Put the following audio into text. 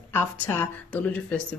After the Olojo Festival.